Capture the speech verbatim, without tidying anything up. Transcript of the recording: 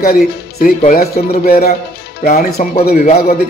ଅଧିକାରୀ ଶ୍ରୀ କୈଳାସ ଚନ୍ଦ୍ର ବେହେରା, ପ୍ରାଣୀ ସମ୍ପଦ ବିଭାଗ ଅଧିକାରୀ।